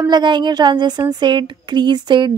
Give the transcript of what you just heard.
हम लगाएंगे transition shade, crease shade.